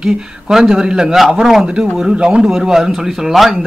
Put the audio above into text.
குறைஞ்சவர் இல்லைங்க. அவரும் வந்துட்டு ஒரு ரவுண்டு வருவாருன்னு சொல்லி சொல்லலாம். இந்த